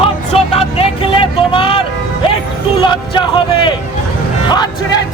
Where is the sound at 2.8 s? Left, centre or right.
Centre.